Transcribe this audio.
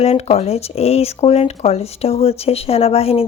And college. এই school and কলেজটা হচ্ছে সেনাবাহিনী।